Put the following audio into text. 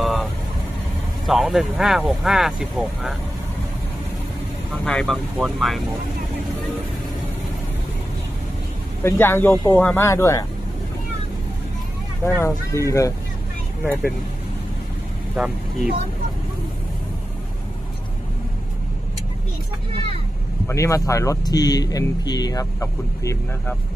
2156516ฮะ ข้างในบางคนใหม่หมด เป็นยางโยโกฮาม่าด้วย ได้มาดีเลย ข้างในเป็น ดำกีบ วันนี้มาถอยรถ TNP ครับกับคุณพิมพ์นะครับ